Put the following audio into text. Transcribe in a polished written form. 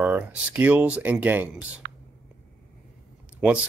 Skills and games. Once